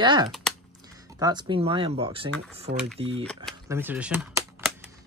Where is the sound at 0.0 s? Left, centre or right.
Centre.